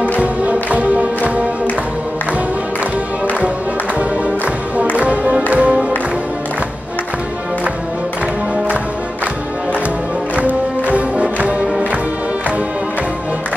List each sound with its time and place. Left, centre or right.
0.2 s music: right
4.9 s music: right
10.3 s music: right